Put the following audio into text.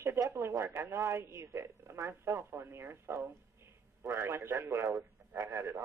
Should definitely work. I know I use it myself on there, so. Right, and that's what I had it.